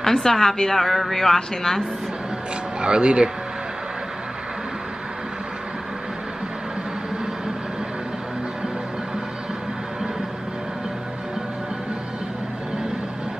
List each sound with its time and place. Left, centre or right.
0.0 s a woman's voice: centre
2.8 s speech: right